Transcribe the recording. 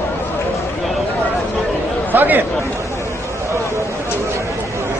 Sakin.